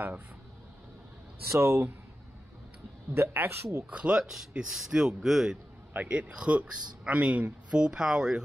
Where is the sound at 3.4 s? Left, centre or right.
Right.